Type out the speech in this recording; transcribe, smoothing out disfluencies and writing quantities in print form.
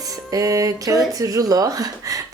Kağıt rulo.